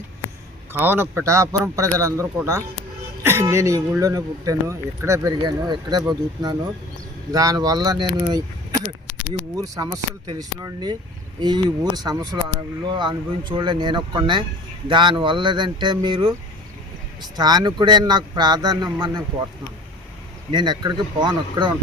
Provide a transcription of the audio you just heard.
కావున పిఠాపురం ప్రజలందరూ కూడా, నేను ఈ ఊళ్ళోనే పుట్టాను, ఇక్కడే పెరిగాను, ఇక్కడే బతుకుతున్నాను. దానివల్ల నేను ఈ ఊరు సమస్యలు తెలిసినోడిని, ఈ ఊరు సమస్యలు అనుభవించేవాళ్ళే నేను ఒక్కనే. దానివల్ల ఏదంటే మీరు స్థానికుడే నాకు ప్రాధాన్యం ఇమ్మని నేను కోరుతున్నాను. నేను ఎక్కడికి పోను, ఇక్కడే ఉంటాను.